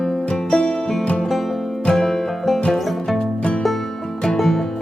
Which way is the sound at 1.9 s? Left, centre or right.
Centre.